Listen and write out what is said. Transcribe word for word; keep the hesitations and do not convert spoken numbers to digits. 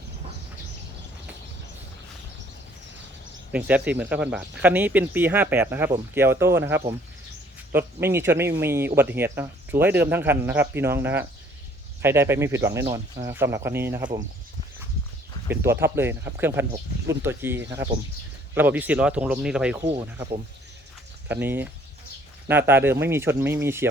หนึ่งแสนสี่หมื่นเก้าพันบาท คันนี้เป็นปี ห้าแปด นะครับผมเกียร์ออโต้นะครับผม รถไม่มีชนไม่มีอุบัติเหตุนะสวยเดิมทั้งคันนะครับ พี่น้องนะฮะ ใครได้ไปไม่ผิดหวังแน่นอนนะครับสำหรับคันนี้นะครับผม เป็นตัวท็อปเลยนะครับ เครื่องพันหกรุ่นตัว G นะครับผม ระบบยี่สิบล้อถุงลมนิรภัยคู่นะครับผม คันนี้ หน้าตาเดิมไม่มีชนไม่มีเฉี่ยว